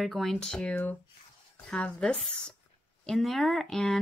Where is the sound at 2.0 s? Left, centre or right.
Centre.